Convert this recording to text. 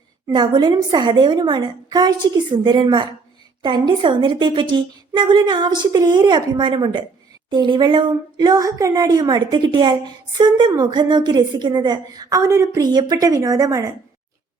നകുലനും സഹദേവനുമാണ് കാഴ്ചയ്ക്ക് സുന്ദരന്മാർ. തന്റെ സൗന്ദര്യത്തെപ്പറ്റി നകുലന് ആവശ്യത്തിലേറെ അഭിമാനമുണ്ട്. തെളിവെള്ളവും ലോഹക്കണ്ണാടിയും അടുത്ത് കിട്ടിയാൽ സ്വന്തം മുഖം നോക്കി രസിക്കുന്നത് അവനൊരു പ്രിയപ്പെട്ട വിനോദമാണ്.